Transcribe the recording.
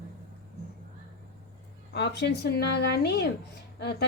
Options ఉన్నా కానీ.